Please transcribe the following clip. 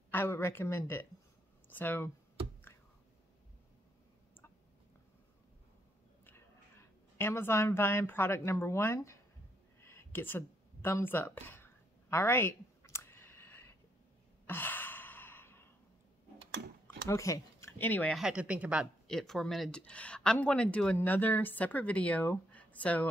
I would recommend it. So Amazon Vine product number 1 gets a thumbs up. All right. Okay. Anyway, I had to think about it for a minute. I'm going to do another separate video. So